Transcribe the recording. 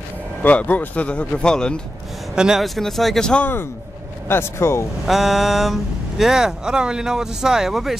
Right, it brought us to the Hook of Holland, and now it's going to take us home. That's cool. Yeah, I don't really know what to say. I'm a bit